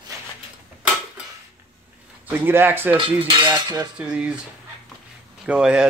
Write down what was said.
So you can get access, easier access to these. Go ahead.